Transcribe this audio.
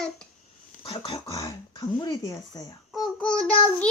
콸콸콸 강물이 되었어요. 꼬꼬덕이.